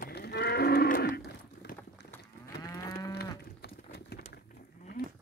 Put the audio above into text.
(no speech)